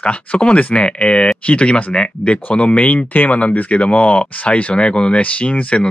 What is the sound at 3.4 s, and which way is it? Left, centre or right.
Speech, left.